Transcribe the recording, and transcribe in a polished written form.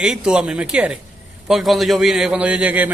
Y tú a mí me quieres. Porque cuando yo vine, cuando yo llegué, me